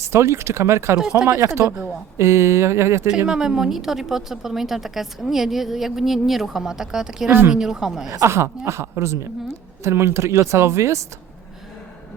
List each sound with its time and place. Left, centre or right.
0.0 s a woman's voice: right
3.2 s a woman's voice: centre
7.3 s speech: right
7.5 s a woman's voice: centre
8.2 s a woman's voice: right